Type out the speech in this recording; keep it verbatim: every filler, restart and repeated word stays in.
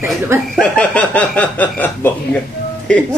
Bongga.